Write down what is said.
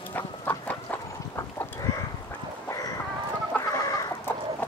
(no speech)